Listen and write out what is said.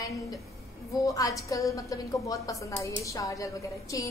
And वो आजकल मतलब इनको बहुत पसंद आ रही है शावर जेल वगैरह। चेंज।